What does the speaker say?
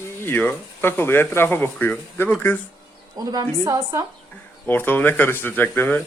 Yiyor, takılıyor, etrafa bakıyor. Değil mi kız? Onu ben bir salsam. Ortalığı ne karıştıracak, değil mi?